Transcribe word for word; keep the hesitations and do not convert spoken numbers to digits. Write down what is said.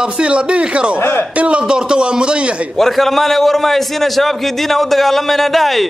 Taabsii la dhihi karo in la doorto waa mudan yahay. War kalmaane, war ma haysiina shabaabkii diina u dagaalamayna dhahay.